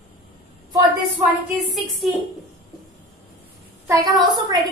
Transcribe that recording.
For this one it is 60. So I can also predict.